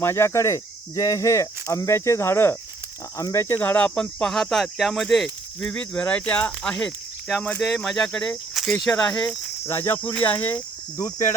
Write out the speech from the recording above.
माझ्याकडे जे हे आंब्याचे झाडं आपण पाहता, त्यामध्ये विविध व्हेरायट्या आहेत. त्यामध्ये माझ्याकडे केशर आहे, राजापुरी आहे, दूध पेढा.